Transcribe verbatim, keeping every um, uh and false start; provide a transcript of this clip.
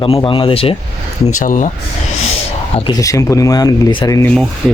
বাংলাদেশে ইনশাল্লাহ। আর কিছু শ্যাম্পু নিমো এখন, গ্লিসারিন নিমো।